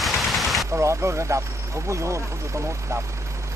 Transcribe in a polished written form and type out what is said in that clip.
ก็รอรถระดับ ผมก็อยู่นู่นผมอยู่ตรงนู้นดับ